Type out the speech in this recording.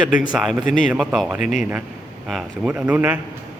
จะดึงสายมาที่นี่แล้วมาต่อกันที่นี่นะ สมมุติอันนู้นนะ